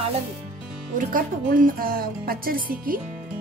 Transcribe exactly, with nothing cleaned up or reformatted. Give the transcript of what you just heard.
அளவு ஒரு கப் உளுந்து பச்சரிசிக்கு.